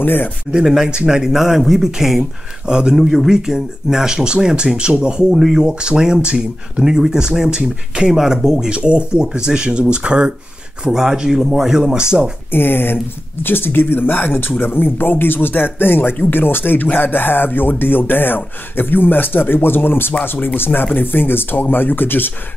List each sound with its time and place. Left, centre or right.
0.0 s speech: left
0.5 s speech: centre
5.3 s speech: centre
5.6 s speech: centre
8.7 s speech: right
12.4 s speech: left